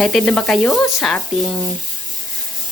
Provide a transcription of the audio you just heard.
Excited na ba kayo sa ating